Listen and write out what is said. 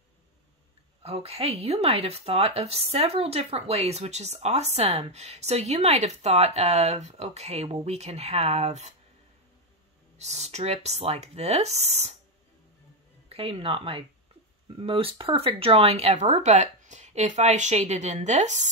Okay, you might have thought of several different ways, which is awesome. So you might have thought of, okay, well, we can have strips like this. Okay, not my most perfect drawing ever, but if I shaded in this,